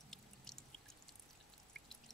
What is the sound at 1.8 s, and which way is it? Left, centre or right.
Pour, centre.